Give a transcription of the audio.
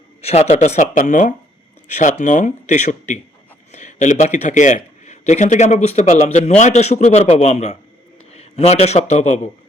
7 8 56, 7 নং 63, তাহলে বাকি থাকে 1। তো এখান থেকে আমরা বুঝতে পারলাম যে 9টা শুক্রবার পাবো আমরা, 9টা সপ্তাহ পাবো।